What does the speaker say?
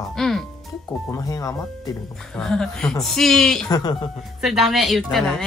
うん。結構この辺余ってるのかな。それダメ、言っちゃダメ。